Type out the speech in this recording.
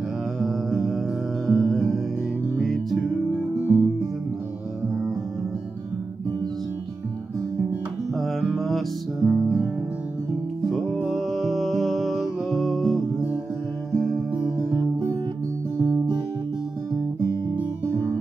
Tie me to the mast, I mustn't follow them.